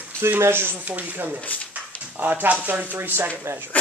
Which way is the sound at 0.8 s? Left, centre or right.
Right.